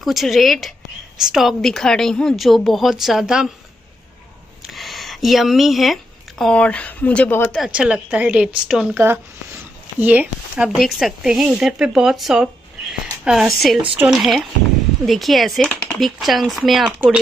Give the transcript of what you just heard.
कुछ red stock दिखा रही हूँ जो बहुत ज़्यादा यम्मी है और मुझे बहुत अच्छा लगता है रेड स्टोन का। ये आप देख सकते हैं इधर पे बहुत soft cell stone है। देखिए ऐसे बिग चंक्स में आपको।